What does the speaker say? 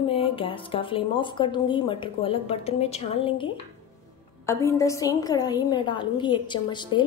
मैं गैस का flame of कर दूंगी। मटर को अलग बर्तन में छान लेंगे। अभी in the same कढ़ाई मैं डालूंगी 1 चम्मच तेल।